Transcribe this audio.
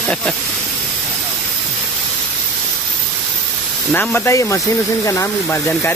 नाम बताइए, मशीन उशीन का नाम जानकारी।